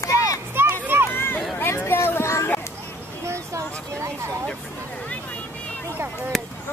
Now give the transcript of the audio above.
Let's go, William. You know the song Scream and Shout? I think I heard.